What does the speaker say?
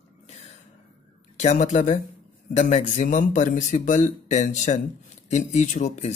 क्या मतलब है? The maximum permissible tension in each rope is.